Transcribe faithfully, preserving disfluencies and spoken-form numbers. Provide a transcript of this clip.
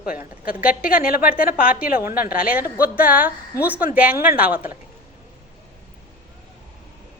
ఉంటుంది కదా. గట్టిగా నిలబడితేనే పార్టీలో ఉండండి రా, లేదంటే గుద్ద మూసుకుని దెంగండి అవతలకి.